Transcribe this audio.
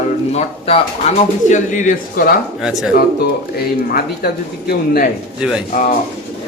নটটা unofficially race করা। আচ্ছা। তো এই মাদিটা যদি কেউ নেয়, জি ভাই।